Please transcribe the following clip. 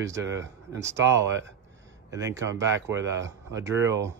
To install it and then come back with a drill.